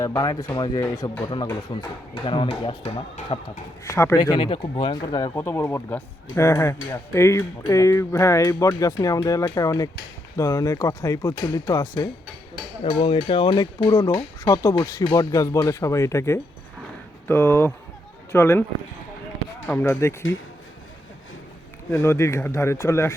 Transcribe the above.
বানাইতে সময় যে এইসব ঘটনাগুলো শুনছে, এখানে অনেকে আসতো না, সাপ থাকতো। দেখেন সাপের জন্য। এটা খুব ভয়ঙ্কর জায়গা, কত বড় বট গাছ। হ্যাঁ। এই এই বট গাছ নিয়ে আমাদের এলাকায় অনেক ধরনের কথাই প্রচলিত আছে এবং এটা অনেক পুরনো, শতবর্ষী বট গাছ বলে সবাই এটাকে। তো চলেন আমরা দেখি যে নদীর ধারে চলে।